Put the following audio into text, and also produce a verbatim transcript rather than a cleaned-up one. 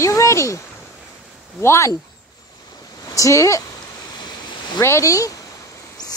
You ready? One, two, ready?